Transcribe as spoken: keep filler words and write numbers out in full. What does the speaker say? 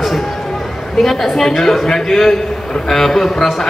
Dengan tak sengaja. Dengan tak sengaja uh, apa perasaan.